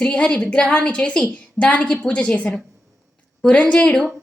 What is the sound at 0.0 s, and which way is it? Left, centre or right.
A woman's voice, centre.